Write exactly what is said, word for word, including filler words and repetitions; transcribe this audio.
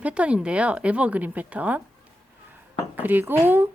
패턴인데요. Evergreen 패턴. 그리고